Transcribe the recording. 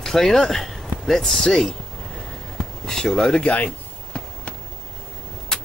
Cleaner. Let's see if she'll load again.